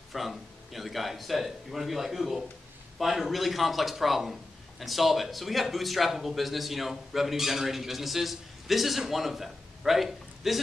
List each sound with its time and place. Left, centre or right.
0.1 s a man's voice: centre